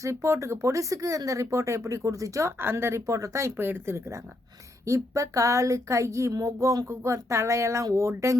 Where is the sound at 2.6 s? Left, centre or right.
Right.